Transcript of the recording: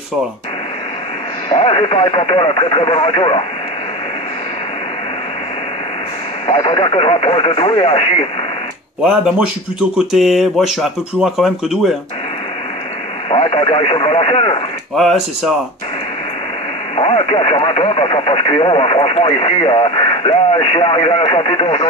Fort là. Ouais, c'est pareil pour toi, là, très très bonne radio là. Ouais, faut dire que je rapproche de Douai, à Chi. Ouais, bah moi je suis plutôt côté. Moi je suis un peu plus loin quand même que Douai. Hein. Ouais, t'es en direction de Valenciennes? Ouais, c'est ça. Ouais, ok, affirme-toi, bah ça passe QRO, hein. Franchement, ici, là, je suis arrivé à la sortie d'Orge.